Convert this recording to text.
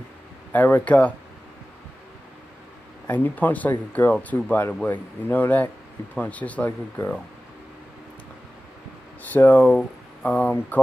Erica. And you punch like a girl too, by the way. You know that? You punch just like a girl. So,